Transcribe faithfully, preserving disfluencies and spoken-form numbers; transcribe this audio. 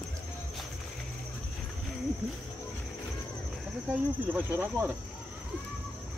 Você caiu, filho, vai chorar agora.